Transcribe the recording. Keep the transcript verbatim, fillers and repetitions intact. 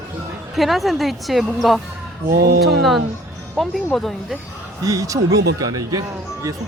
계란 샌드위치에 뭔가 와. 엄청난 펌핑 버전인데? 이게 이천오백 원밖에 안 해, 이게? 이게.